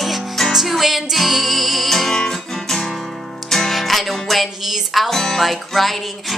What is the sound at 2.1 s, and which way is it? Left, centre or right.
Music, centre.